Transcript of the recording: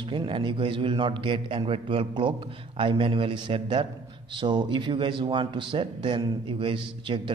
Screen, and you guys will not get Android 12 clock. I manually set that. So if you guys want to set, then you guys check the